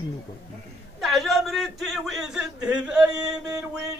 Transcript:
Neɛjam ri tiwit ddheb ay imin wi.